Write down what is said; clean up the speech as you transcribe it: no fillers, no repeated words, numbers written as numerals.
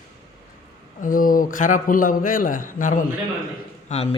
ಅದು ಖಾರ ಫುಲ್ ಆಗ್ಬೇಕಾ ಇಲ್ಲ ನಾರ್ಮಲ್? ಹಾಂ.